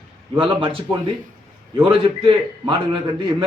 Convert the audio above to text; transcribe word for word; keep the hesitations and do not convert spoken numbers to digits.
ఇవాళ మర్చిపోండి, ఎవరో చెప్తే మాట వినకండి. ఎమ్మెల్యే.